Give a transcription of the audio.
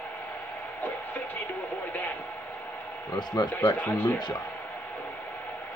Quick thinking to avoid that. Nice match back from Lucha.